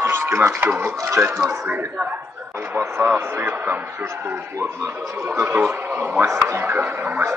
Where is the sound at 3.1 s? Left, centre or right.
Right.